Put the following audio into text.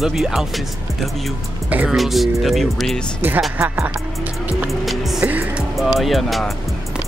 W outfits, W girls, W Riz. Yeah, nah.